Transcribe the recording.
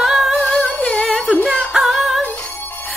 Yeah, from now on.